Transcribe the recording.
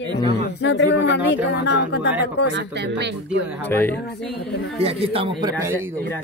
Nosotros fuimos amigos, no andamos con tantas cosas. Sí. Y aquí estamos preferidos.